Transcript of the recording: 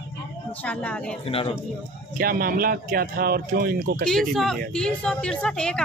इंशाअल्लाह आगे। क्या मामला क्या था और क्यों इनको कस्टडी में लिया? 363(1।